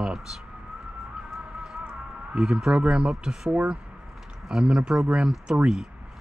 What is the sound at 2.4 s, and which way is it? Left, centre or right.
Speech, centre.